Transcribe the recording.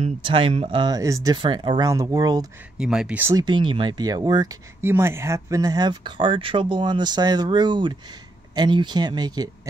Time is different around the world. You might be sleeping, you might be at work, you might happen to have car trouble on the side of the road, and you can't make it.